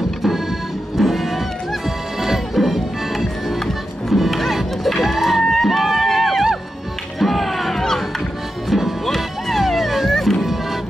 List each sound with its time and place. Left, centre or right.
0.9 s music: centre
3.5 s music: centre